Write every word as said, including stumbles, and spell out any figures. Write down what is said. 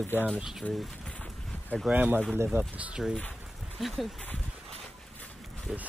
Down the street. Her grandmother lived up the street. It's